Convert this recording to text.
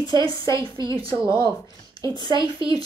It is safe for you to love. It's safe for you